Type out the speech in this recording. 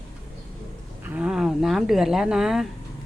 อ้าวน้ำเดือดแล้วนะ